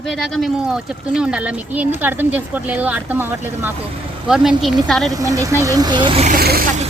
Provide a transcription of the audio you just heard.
దాకా మేము చెప్తూనే ఉండాలా మీకు? ఎందుకు అర్థం చేసుకోవట్లేదు, అర్థం అవ్వట్లేదు మాకు. గవర్నమెంట్కి ఎన్నిసార్లు రికమెండ్ చేసినా ఏం చర్య తీసుకోవట్లేదు.